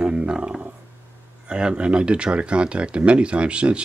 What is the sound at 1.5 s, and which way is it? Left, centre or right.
Speech, centre.